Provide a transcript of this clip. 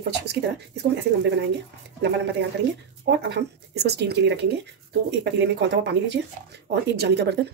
कुछ उसकी तरह इसको हम ऐसे लंबे बनाएंगे, लंबा लंबा तैयार करेंगे। और अब हम इसको स्टीम के लिए रखेंगे। तो एक पतीले में खौलता हुआ पानी लीजिए और एक जाली का बर्तन।